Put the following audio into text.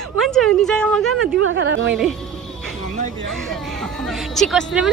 मान्छे हुने जग्गामा गन दिमाग खराब मैले। कसले पनि।